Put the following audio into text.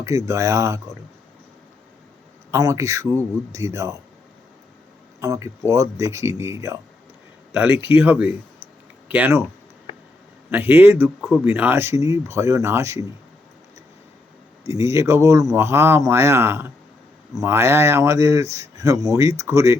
আমাকে দয়া করো, আমাকে সুবুদ্ধি দাও, আমাকে পথ দেখিয়ে নিয়ে যাও। তাহলে কি হবে? কেন না হে দুঃখ বিনাশিনী ভয় নাশিনী, তিনি যে কেবল মহামায়া, মায়ায় আমাদের মোহিত করে।